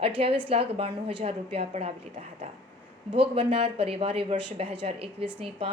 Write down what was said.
28,92,000 રૂપિયા પડાવી લીધા હતા. ભોગ બનનાર પરિવારે વર્ષ 2021ની 5